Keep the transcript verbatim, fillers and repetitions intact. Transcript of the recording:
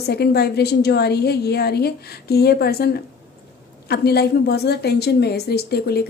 Second vibration जो आ रही है ये आ रही है कि ये पर्सन अपनी लाइफ में बहुत ज़्यादा टेंशन में है इस रिश्ते को लेकर।